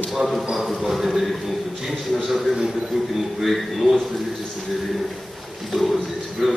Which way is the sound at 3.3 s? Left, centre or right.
Centre.